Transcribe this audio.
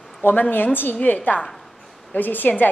我们年纪越大，尤其现在。